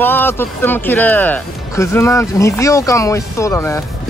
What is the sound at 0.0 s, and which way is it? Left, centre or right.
Speech, centre.